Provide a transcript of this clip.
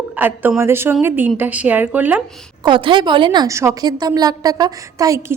আর তোমাদের সঙ্গে দিনটা শেয়ার করলাম। কথায় বলে না, শখের দাম লাখ টাকা, তাই।